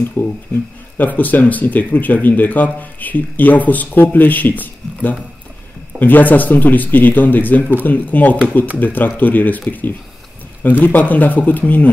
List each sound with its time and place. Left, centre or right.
0.2 s speech: left